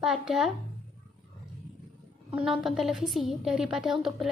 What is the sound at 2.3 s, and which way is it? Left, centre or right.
A woman's voice, centre.